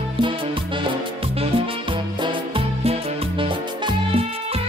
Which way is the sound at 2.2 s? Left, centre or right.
Centre.